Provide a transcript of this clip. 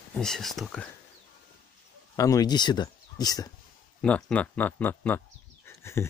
Еще столько. А ну иди сюда, иди сюда. На, на, на, на, на.